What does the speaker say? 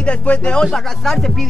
Después de hoy va a arrastrarse.